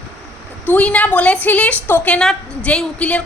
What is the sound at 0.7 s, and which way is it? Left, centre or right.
A woman's voice, centre.